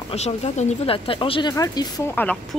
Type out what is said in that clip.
Je regarde au niveau de la taille. En général, ils font... Alors, pour